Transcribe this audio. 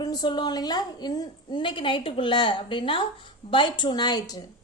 அப்படின்னு சொல்லுவோம் இல்லைங்களா? இன்னைக்கு நைட்டுக்குள்ள அப்படின்னா by to night.